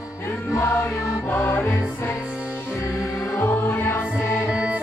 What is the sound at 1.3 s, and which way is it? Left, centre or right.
Music, left.